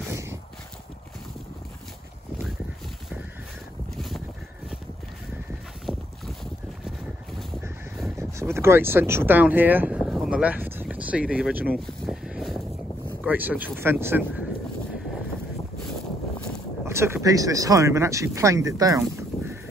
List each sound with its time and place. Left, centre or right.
0.1 s boat: centre
3.9 s a sound: centre
5.9 s boat: left
8.2 s a sound: centre
13.2 s speech: centre
16.8 s speech: centre